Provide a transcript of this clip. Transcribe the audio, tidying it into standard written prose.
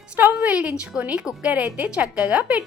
Stove వెలిగించుకొని cooker అయితే చక్కగా.